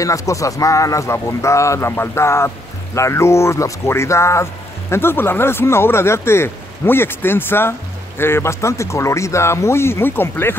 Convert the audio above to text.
Cosas malas, la bondad, la maldad, la luz, la oscuridad. Entonces, pues la verdad es una obra de arte muy extensa, bastante colorida, muy, muy compleja.